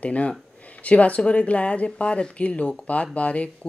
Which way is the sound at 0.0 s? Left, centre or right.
Left.